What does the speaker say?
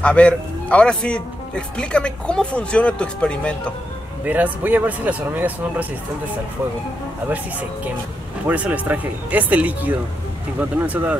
A ver, ahora sí, explícame cómo funciona tu experimento. Verás, voy a ver si las hormigas son resistentes al fuego. A ver si se queman. Por eso les traje este líquido que encontré en el sótano.